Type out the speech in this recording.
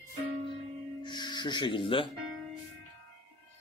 Şu şekilde.